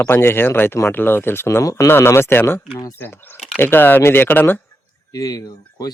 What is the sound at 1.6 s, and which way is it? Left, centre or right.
Speech, left.